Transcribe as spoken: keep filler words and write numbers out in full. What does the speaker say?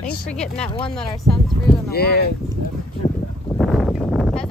Thanks for getting that one that our son threw in the water. Yeah.